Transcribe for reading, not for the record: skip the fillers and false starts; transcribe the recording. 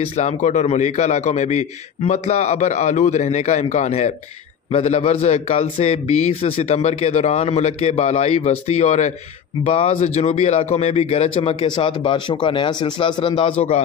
इस्लामकोट और मुल्हिका इलाकों में भी मतला अबर आलूद रहने का इम्कान है। वेदर लवर्स, कल से 20 सितंबर के दौरान मुल्क के बालाई, वस्ती और बाज़ जनूबी इलाकों में भी गरज चमक के साथ बारिशों का नया सिलसिला असरअंदाज होगा।